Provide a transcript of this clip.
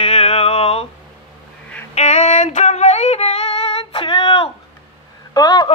And delated too. Oh.